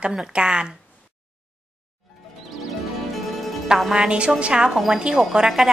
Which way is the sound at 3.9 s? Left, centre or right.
Right.